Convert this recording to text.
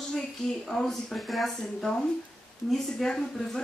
Обслужвайки онзи прекрасен дом, ние се бяхме превърнали.